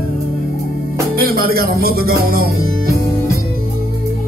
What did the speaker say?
Anybody got a mother going on?